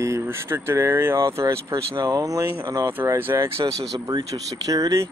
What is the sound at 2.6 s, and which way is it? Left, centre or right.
Speech, right.